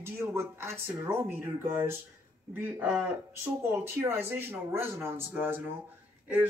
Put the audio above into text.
Deal with accelerometer, guys, the so-called theorization of resonance, guys, you know, is